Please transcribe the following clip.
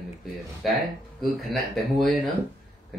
និព្វានតែគឺខណៈតែមួយណា។